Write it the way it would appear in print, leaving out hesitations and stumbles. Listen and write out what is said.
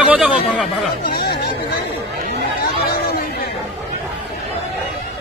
देखो देखो, भागा भागा।